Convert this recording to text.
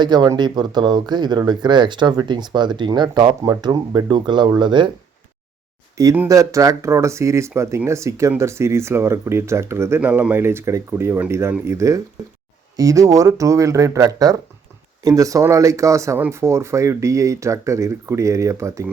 வண்டி பொறுத்தளவுக்கு இதில் இருக்கிற எக்ஸ்ட்ரா ஃபிட்டிங்ஸ் பார்த்துட்டிங்கன்னா டாப் மற்றும் பெட்டூக்கெல்லாம் உள்ளது. இந்த டிராக்டரோட சீரீஸ் பார்த்திங்கன்னா சிக்கந்தர் சீரீஸில் வரக்கூடிய டிராக்டர் இது. நல்ல மைலேஜ் கிடைக்கக்கூடிய வண்டி தான் இது. இது ஒரு 2 wheel drive tractor. இந்த சோனாலிகா 745 DI tractor இருக்கக்கூடிய ஏரியா பார்த்திங்கன்னா.